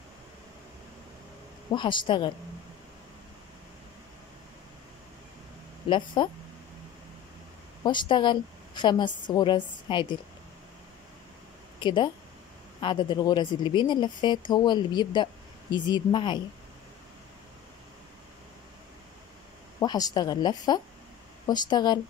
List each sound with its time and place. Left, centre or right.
1.7 s speech: centre
5.9 s speech: centre
7.8 s speech: centre
11.8 s speech: centre
19.8 s speech: centre